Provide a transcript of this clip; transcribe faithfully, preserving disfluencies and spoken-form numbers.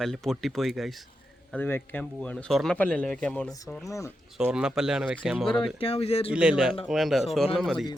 പല്ല് പൊട്ടിപ്പോയി ഗൈസ്. അത് വെക്കാൻ പോവാണ്. സ്വർണ്ണപ്പല്ലല്ലേ വെക്കാൻ പോണത്? സ്വർണ്ണമാണ്. സ്വർണ്ണപ്പല്ലാണ് വെക്കാൻ പോണത്. വെക്കാൻ വിചാരിച്ചു. ഇല്ല ഇല്ല, വേണ്ട, സ്വർണ്ണം മതി.